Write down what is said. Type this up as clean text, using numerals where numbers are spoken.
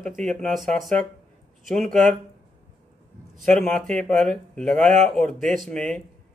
अपना शासक चुनकर सर माथे पर लगाया और देश में।